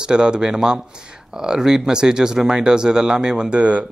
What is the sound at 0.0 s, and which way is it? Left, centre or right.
Speech, centre.